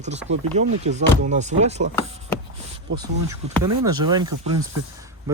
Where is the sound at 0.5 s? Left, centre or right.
Centre.